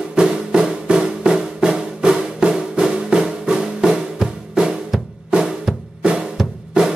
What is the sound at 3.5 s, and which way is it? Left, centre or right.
Drum, centre.